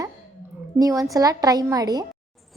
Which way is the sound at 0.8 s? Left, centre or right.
Centre.